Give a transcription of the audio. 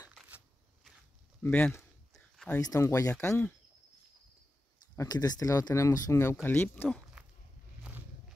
Vean, ahí está un guayacán. Aquí de este lado tenemos un eucalipto.